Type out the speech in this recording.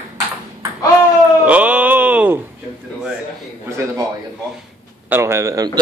Oh! Oh! Choked it away. Where's the ball? You got the ball? I don't have it.